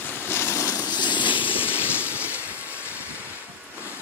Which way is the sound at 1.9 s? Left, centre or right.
Left.